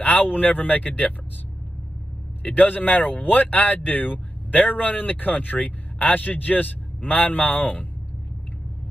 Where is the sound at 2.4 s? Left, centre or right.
Left.